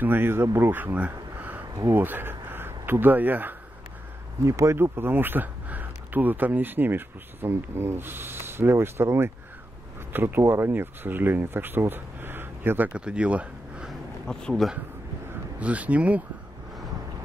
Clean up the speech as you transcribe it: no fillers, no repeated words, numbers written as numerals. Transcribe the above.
И заброшенная. Вот. Туда я не пойду, потому что оттуда там не снимешь. Просто там с левой стороны тротуара нет, к сожалению. Так что вот я так это дело отсюда засниму.